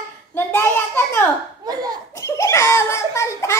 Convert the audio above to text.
Nandaya ka, no? Wala. Mapalta.